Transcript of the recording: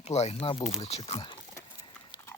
Плай, на бубличок на.